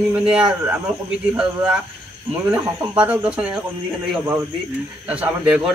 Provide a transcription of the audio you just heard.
মানে আমাৰ কমিটিৰ ফালৰ পৰা মই মানে সম্পাদক দৰ্শন কমিটিখনৰ সভাপতি, তাৰপিছত আমাৰ বেগৰ।